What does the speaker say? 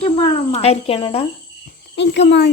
ആയിരിക്കണടാ. എനിക്ക്.